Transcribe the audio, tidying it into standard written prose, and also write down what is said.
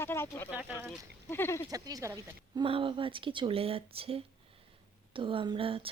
মা বাবা আজকে চলে যাচ্ছে, তো আমরা।